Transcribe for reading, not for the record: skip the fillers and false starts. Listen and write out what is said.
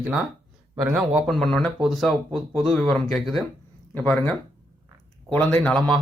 பாருங்கள், ஓப்பன் பண்ணோடனே புதுசாக பொது விவரம் கேட்குது. இங்கே பாருங்கள், குழந்தை நலமாக.